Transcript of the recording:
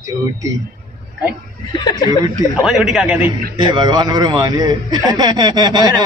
झूठी। झूठी। हमारी झूठी का कहते? ये भगवान पर मानिए।